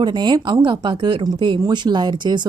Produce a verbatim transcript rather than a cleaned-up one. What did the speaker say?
உடனே அவங்க அப்பாவுக்கு ரொம்பவே எமோஷனல் ஆயிருச்சு.